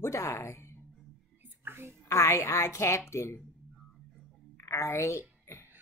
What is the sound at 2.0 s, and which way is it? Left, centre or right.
A woman's voice, left.